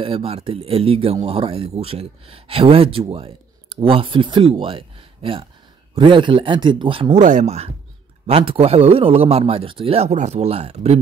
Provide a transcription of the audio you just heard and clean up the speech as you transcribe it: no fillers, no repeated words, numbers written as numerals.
Maaragtay liigan waa hore idinkugu sheegay, xawaaji waaye, waa filfil waaye. Ya horyaalka la-aanteed wax nuuraya ma aha. Maanta kooxa waaweyn oo laga maarmaa jirto, ilaah ku dhaarto wallahi.